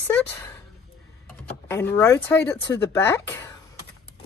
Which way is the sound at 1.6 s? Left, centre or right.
Centre.